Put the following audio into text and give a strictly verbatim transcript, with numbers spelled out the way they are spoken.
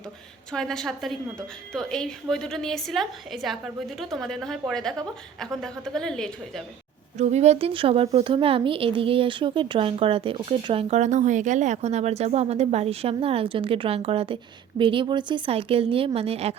ছয় না সাত তারিখ মতো। তো এই বই দুটো নিয়ে এসেছিলাম, এই যে আঁকার বই দুটো, তোমাদের না হয় পরে দেখাবো, এখন দেখাতে গেলে লেট হয়ে যাবে। রবিবার দিন সবার প্রথমে আমি এদিকেই আসি ওকে ড্রয়িং করাতে। ওকে ড্রয়িং করানো হয়ে গেলে এখন আবার যাব আমাদের বাড়ির সামনে আর একজনকে ড্রয়িং করাতে। বেরিয়ে পড়েছি সাইকেল নিয়ে, মানে এক।